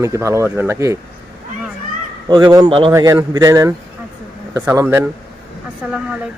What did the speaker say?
স্বামীকে ভালোবাসবেন নাকি? হ্যাঁ। ওকে বোন, ভালো থাকেন, বিদায় নেন। আচ্ছা। একটা সালাম দেন। আসসালামু আলাইকুম।